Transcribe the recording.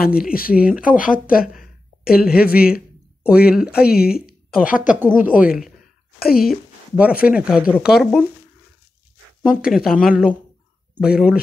الايثين أو حتى ال heavy oil، أو حتى crude oil، اي paraffinic hydrocarbon ممكن يتعمل له pyrolysis.